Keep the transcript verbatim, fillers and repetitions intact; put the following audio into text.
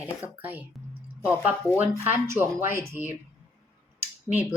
ได้กับใคร พอป้าปูนผ่านช่วงวัยที่ มีเพื่อน